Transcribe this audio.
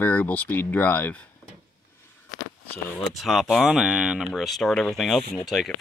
Variable speed drive. So let's hop on and I'm going to start everything up and we'll take it.